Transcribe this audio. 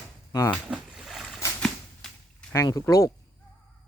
แห้งทุกลูก